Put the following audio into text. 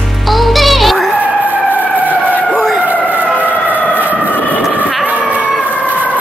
Hi.